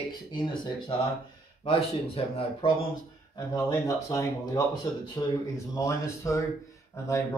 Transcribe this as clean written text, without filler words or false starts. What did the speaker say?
X-intercepts are. Most students have no problems, and they'll end up saying, well, the opposite of 2 is minus 2, and they